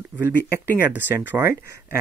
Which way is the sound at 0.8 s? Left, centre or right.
Right.